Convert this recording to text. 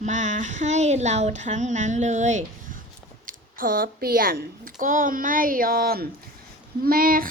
มาให้เราทั้งนั้นเลย ขอเปลี่ยนก็ไม่ยอม แม่